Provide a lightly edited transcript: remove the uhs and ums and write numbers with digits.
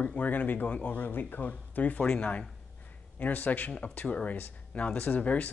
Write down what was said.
We're going to be going over LeetCode 349, intersection of two arrays. Now this is a very